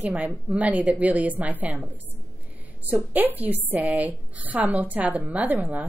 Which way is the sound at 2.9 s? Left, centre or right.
Right.